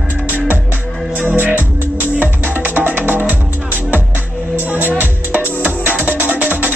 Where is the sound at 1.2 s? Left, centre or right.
Right.